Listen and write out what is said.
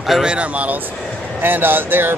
iRadar models, and they're